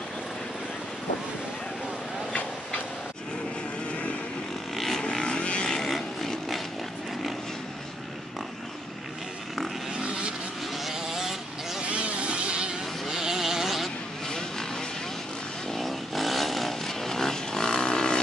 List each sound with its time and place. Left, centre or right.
4.7 s vehicle: centre
5.2 s vehicle: left
5.7 s a sound: centre
9.9 s vehicle: right
10.7 s vehicle: centre
11.8 s vehicle: right
13.1 s a sound: centre
14.2 s vehicle: centre
15.7 s vehicle: centre